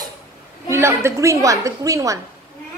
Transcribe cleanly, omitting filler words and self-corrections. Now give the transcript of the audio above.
You love the green one, the green one.